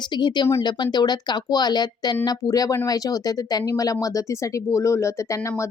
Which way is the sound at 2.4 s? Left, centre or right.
Left.